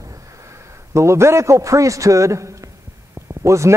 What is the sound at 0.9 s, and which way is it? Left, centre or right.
A man's voice, right.